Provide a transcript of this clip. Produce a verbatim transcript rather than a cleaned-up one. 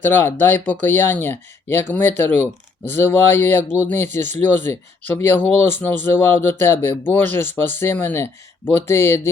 Дай покаяння, як митарю, взиваю, як блудниці, сльози, щоб я голосно взивав до Тебе. Боже, спаси мене, бо Ти єдиний.